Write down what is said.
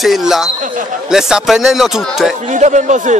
Mosella le sta prendendo tutte. È finita per Mosella.